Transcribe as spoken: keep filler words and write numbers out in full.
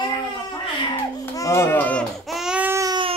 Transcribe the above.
Rồi rồi rồi.